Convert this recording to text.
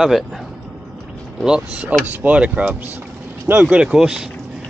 Have it. Lots of spider crabs. No good, of course.